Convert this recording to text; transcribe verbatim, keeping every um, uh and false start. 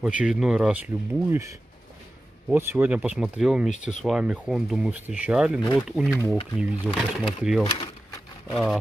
В очередной раз любуюсь. Вот сегодня посмотрел вместе с вами Хонду мы встречали, но вот Унимог не видел, посмотрел. А,